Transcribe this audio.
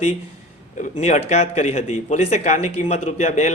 ની અટકાયત કરી હતી. પોલીસે કારની કિંમત રૂપિયા 2.